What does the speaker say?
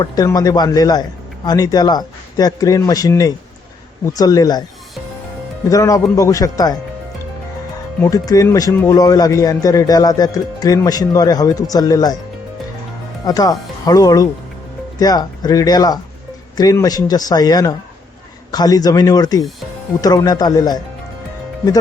पट्ट्यांमध्ये बांधलेला आहे आणि त्याला त्या क्रेन मशीनने उचललेला आहे. मित्रांनो, आपण बघू शकताय, मोठी क्रेन मशीन बोलवावी लागली आणि त्या रेड्याला त्या क्रेन मशीनद्वारे हवेत उचललेला आहे. आता हळूहळू त्या रेड्याला क्रेन मशीनच्या साह्यानं खाली जमिनीवरती उतरवण्यात आलेला आहे. मित्रांनो.